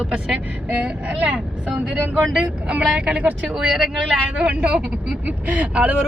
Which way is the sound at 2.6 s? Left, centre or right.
Right.